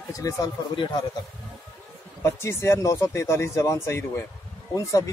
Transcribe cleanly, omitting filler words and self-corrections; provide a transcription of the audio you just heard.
पिछले साल फरवरी 18 तक 25,943 जवान शहीद हुए। उन सभी।